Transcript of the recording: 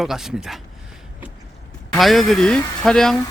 같습니다. 바이어들이 차량